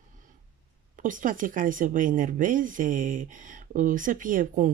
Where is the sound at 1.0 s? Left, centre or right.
Right.